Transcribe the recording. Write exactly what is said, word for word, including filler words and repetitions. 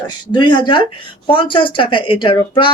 দুই হাজার পঞ্চাশ টাকা এটারও প্রাইস।